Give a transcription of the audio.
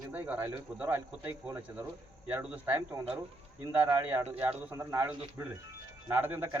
ಈಗ ರೈಲ್ವೆ ಕೂತಾರು. ಅಲ್ಲಿ ಕೂತ ಈಗ ಫೋನ್ ಹಚ್ಚಿದರು. 2 ದಿವಸ ಟೈಮ್ ತೊಗೊಂಡರು. ಇಂದ ನಾಳೆ 2 ದಿವಸ ಅಂದ್ರೆ ನಾಳೆ ಒಂದು ದಿವಸ ಬಿಡ್ರಿ, ನಾಡ್ದಿಂದ.